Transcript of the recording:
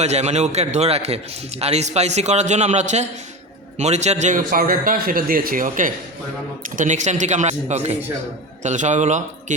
হয়ে যায়, মানে ওকে ধরে রাখে। আর স্পাইসি করার জন্য আমরা হচ্ছে মরিচের যে পাউডারটা সেটা দিয়েছি। ওকে, তো নেক্সট টাইম থেকে আমরা ওকে, তাহলে সবাই বলো কি।